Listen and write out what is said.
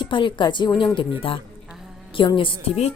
18일까지 운영됩니다. 기업뉴스TV